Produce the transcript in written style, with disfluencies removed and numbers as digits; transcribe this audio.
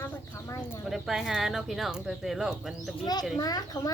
เขามายัง บ่ได้ไปหาเนาะพี่น้องตั้งแต่รอบมันตะบิดกันเลย มาเขามา